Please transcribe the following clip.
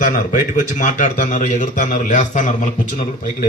బయటకు వచ్చి మాట్లాడుతున్నారు, ఎగురుతున్నారు, లేస్తున్నారు, మళ్ళీ కూర్చున్నారు కూడా పైకి.